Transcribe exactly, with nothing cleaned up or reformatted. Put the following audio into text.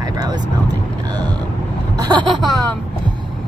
Eyebrow is melting. Um.